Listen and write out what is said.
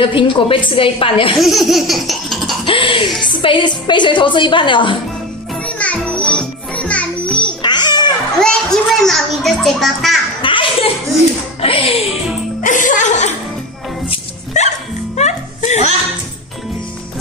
的苹果被吃掉一半了，是被谁偷吃一半了？是妈咪，是妈咪。啊！因为妈咪的嘴巴大。啊！